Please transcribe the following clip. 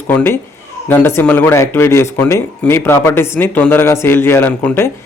చేసుకోండి, గంట సింబల్ కూడా యాక్టివేట్ చేసుకోండి. మీ ప్రాపర్టీస్ని తొందరగా సేల్ చేయాలనుకుంటే.